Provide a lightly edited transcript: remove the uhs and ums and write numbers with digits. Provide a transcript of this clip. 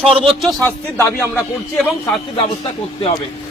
সর্বোচ্চ শাস্তির দাবি আমরা করছি এবং শাস্তির ব্যবস্থা করতে হবে।